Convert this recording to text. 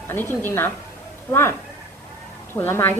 อันนี้จริงๆนะ ว่า ผลไม้